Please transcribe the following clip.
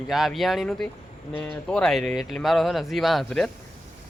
કે આ વિયાણી નહોતી ને તોરાઈ રહી, એટલે મારો છે ને જીવ આંસ રેત.